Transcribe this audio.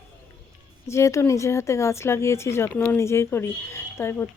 যেহেতু নিজের হাতে গাছ লাগিয়েছি, যত্ন নিজেই করি, তাই।